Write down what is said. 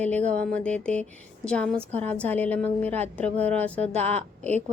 गव्हामध्ये ते जामच खराब झालेलं. मग मी रात्रभर असं 1.